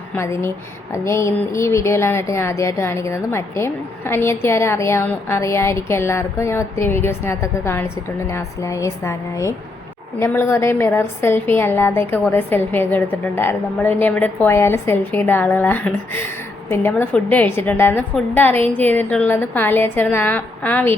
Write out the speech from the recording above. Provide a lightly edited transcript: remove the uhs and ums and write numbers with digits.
മദിനി ഈ വീഡിയോയിലാണ് കേട്ടോ ഞാൻ ആദ്യമായിട്ട് കാണിക്കുന്നത്. മറ്റേ അനിയത്തിയാരെ അറിയാമായിരിക്കും എല്ലാവർക്കും. ഞാൻ ഒത്തിരി വീഡിയോസിനകത്തൊക്കെ കാണിച്ചിട്ടുണ്ട് നാസിലായെ, സാനായെ. പിന്നെ നമ്മൾ കുറേ മിറർ സെൽഫി അല്ലാതെയൊക്കെ കുറേ സെൽഫിയൊക്കെ എടുത്തിട്ടുണ്ടായിരുന്നു. നമ്മൾ പിന്നെ എവിടെ പോയാലും സെൽഫിയുടെ ആളുകളാണ്. പിന്നെ നമ്മൾ ഫുഡ് കഴിച്ചിട്ടുണ്ടായിരുന്നു. ഫുഡ് അറേഞ്ച് ചെയ്തിട്ടുള്ളത് പാലുകാച്ചിരുന്ന ആ.